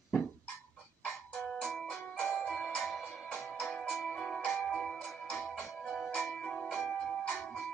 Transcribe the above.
(no speech)